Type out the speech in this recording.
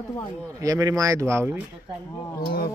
ये मेरी माँ दुआ हुई।